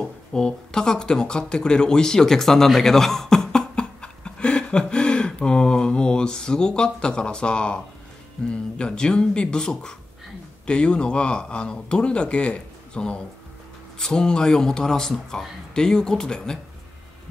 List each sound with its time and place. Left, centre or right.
0.3 s speech: centre